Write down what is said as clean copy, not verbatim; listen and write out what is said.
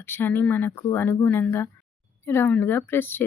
లక్ష్యాన్ని మనకు అనుగుణంగా రౌండ్గా ప్రెస్.